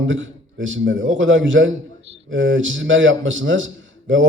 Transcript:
Resimleri. O kadar güzel çizimler yapmışsınız ve o